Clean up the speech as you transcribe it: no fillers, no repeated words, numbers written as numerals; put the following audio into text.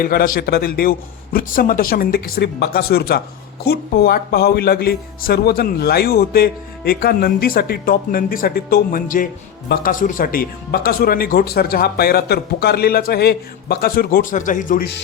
बैलगाडा क्षेत्रातील देव वृत्सम दशम हिंद केसरी बकासूरचा खूप वाट पाहावी लागली. सर्वजण लाईव्ह होते एका नंदीसाठी, टॉप नंदीसाठी, तो म्हणजे बकासूरसाठी. बकासूर आणि घोट सर्जा हा पैरा तर पुकारलेलाच आहे. बकासूर घोट सर्जा ही जोडी.